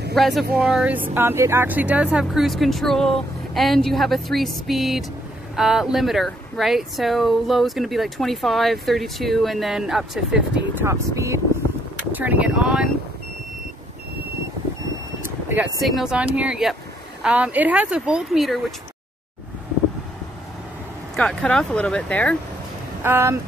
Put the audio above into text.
Reservoirs. It actually does have cruise control, and you have a 3-speed limiter, right? So low is going to be like 25, 32, and then up to 50 top speed. Turning it on. We got signals on here. Yep. It has a voltmeter, which got cut off a little bit there.